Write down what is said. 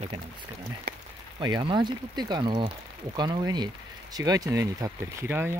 だけなんですけどね。まあ、山城っていうか、丘の上に、市街地の上に立ってる平